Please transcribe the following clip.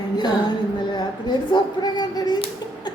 ഞാൻ ഇന്നലെ രാത്രി ഒരു സ്വപ്നം കണ്ടടി.